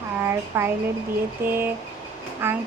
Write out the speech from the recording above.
আর পায়েলের বিয়েতে।